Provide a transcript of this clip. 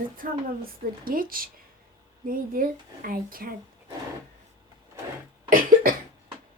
Zıt anlamlısı geç neydi? Erken.